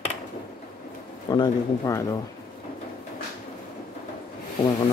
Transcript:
Con này thì không phải rồi. Không phải con.